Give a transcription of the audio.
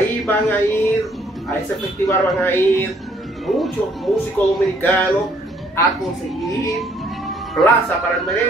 Ahí van a ir, a ese festival van a ir muchos músicos dominicanos a conseguir plaza para el merengue.